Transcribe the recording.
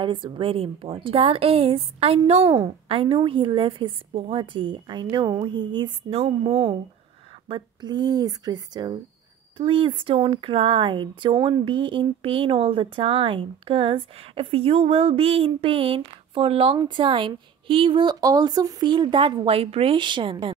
That is very important. That is, I know he left his body. I know he is no more. But please, Crystal, please don't cry. Don't be in pain all the time. Because if you will be in pain for a long time, he will also feel that vibration.